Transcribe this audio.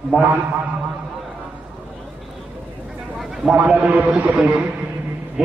मामला एफसी के।